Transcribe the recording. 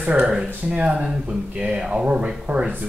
Sir, 친애하는 분께 our records.